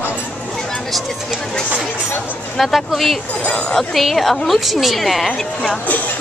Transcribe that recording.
Máme štěstí na takový. Na takový ty hlučný, ne? No.